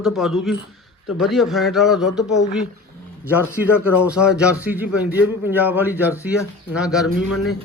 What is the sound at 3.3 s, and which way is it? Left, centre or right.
A man's voice, centre.